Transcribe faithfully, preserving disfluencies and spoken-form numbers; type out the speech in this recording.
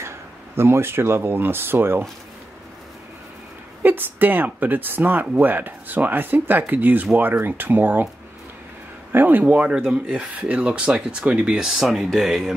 The moisture level in the soil. It's damp, but it's not wet, so I think that could use watering tomorrow. I only water them if it looks like it's going to be a sunny day. And